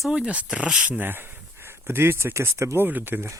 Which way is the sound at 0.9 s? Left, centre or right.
Right.